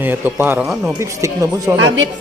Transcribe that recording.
Ito parang ano, beef stick na bunso, ano? Beef.